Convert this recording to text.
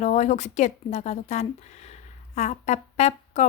2567 นะคะทุกท่าน แป๊บแป๊บก็